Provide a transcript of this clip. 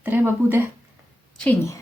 Треба буде чи ні.